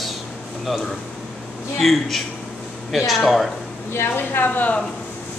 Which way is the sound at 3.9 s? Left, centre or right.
Left.